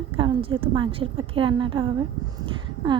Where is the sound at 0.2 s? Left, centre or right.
Right.